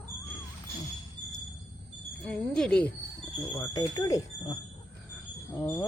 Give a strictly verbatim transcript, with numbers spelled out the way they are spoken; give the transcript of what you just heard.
ഇഞ്ചിടി, കോട്ടയിട്ടുടി. ഓ.